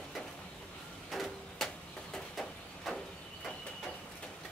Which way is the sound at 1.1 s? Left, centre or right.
Centre.